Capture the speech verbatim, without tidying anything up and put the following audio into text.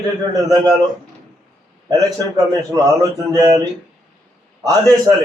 విధంగాను election commission ఆలోచన చేయాలి, ఆదేశాలు.